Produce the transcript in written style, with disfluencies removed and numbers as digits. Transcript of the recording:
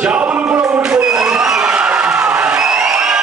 జాబులు కూడా ఊడిపోయే పరిస్థితి.